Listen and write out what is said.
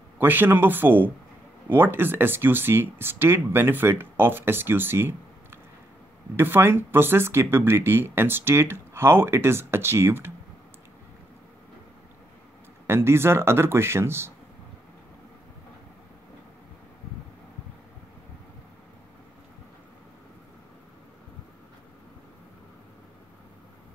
Question number 4. What is SQC? State benefit of SQC. Define process capability and state how it is achieved. And these are other questions.